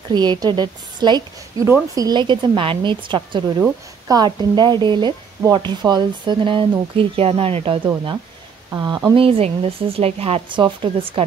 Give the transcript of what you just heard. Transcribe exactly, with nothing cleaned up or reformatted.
Created. It's like you don't feel like it's a man made structure. ഒരു കാട്ടിന്റെ ഇടയിൽ waterfalls ഇങ്ങനെ നോക്കിയിരിക്കുക എന്നാണ് കേട്ടോ തോന്നുക. Amazing. This is like hats off to this.